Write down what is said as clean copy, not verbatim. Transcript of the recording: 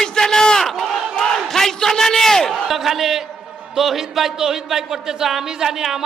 না খাইছো না নে? খালি তৌহিদ ভাই তৌহিদ ভাই করতেছো, আমি জানি।